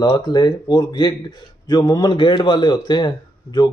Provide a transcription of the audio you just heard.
लाख ले। और ये जो मुमन गेट वाले होते हैं, जो।